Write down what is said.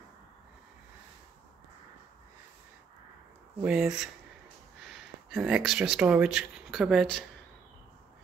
With an extra storage cupboard.